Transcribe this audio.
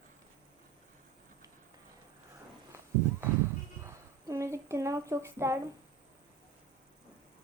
Müzik dinlemek çok isterdim.